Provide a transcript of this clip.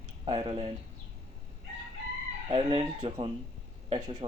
Ireland. Ireland যখন 100।